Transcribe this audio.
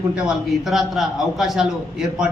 ఉంటే వాళ్ళకి ఇతరత్ర అవకాశాలు ఏర్పాటు.